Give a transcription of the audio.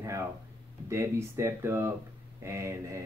How Debbie stepped up and